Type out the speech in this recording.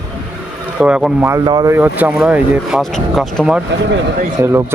তো এখন মাল দেওয়া দেওয়ি হচ্ছে আমরা, এই যে ফার্স্ট কাস্টমার, এই লোক।